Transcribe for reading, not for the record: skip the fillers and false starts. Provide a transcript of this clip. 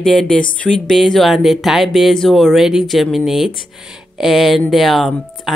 There, the sweet basil and the Thai basil already germinate, and I